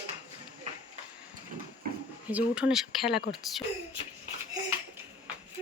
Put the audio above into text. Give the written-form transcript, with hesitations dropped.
এই যে উঠোনে সব খেলা করছে।